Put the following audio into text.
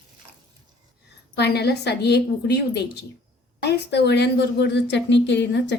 पाण्याला साधी एक उकडी येऊ द्यायची. काय असतं, वड्यांबरोबर जर चटणी केली ना.